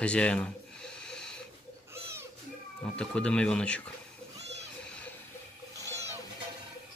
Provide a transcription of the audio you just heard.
Хозяина. Вот такой домовеночек.